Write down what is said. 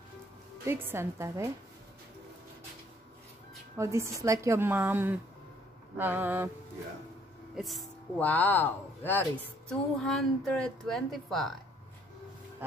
Big Santa, eh? Oh, this is like your mom. Right. Yeah. It's, wow, that is 225.